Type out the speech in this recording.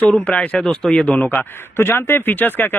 Showroom price है दोस्तों ये दोनों का। तो जानते हैं फीचर्स क्या क्या।